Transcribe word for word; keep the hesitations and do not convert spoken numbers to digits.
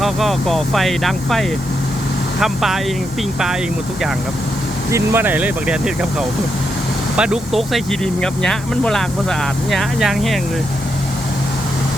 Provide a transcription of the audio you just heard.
เขาก็ก่อไฟดังไฟ ทำปลาเองปิ้งปลาเองหมดทุกอย่างครับกินมาไหนเลยบักแดนเทศกับเขา ปลาดุกตกใส่ขี้ดินครับหยะมันโบราณบ่สะอาดหยะยางแห้งเลย